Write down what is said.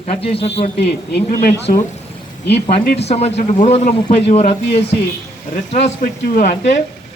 Cut చేసినటువంటి increments, ఈ పండిట్కి సంబంధించిన 330 జీవో రద్దు చేసి రెట్రాస్పెక్టివ్ అంటే.